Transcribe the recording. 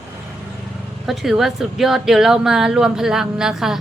ก็ถือว่าสุดยอดเดี๋ยวเรามารวมพลังนะคะ